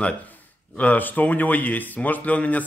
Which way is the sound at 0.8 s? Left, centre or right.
Left.